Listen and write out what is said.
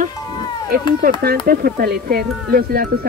Es importante fortalecer los lazos.